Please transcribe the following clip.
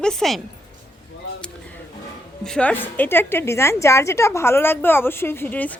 Same. Shorts, এটা একটা design, যার যেটা ভালো লাগবে অবশ্যই ভিডিও।